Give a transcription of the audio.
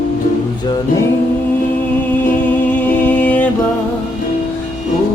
দুজনেই এবার।